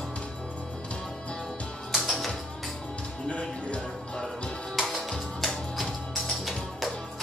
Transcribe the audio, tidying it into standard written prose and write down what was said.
You know you got it, Bo.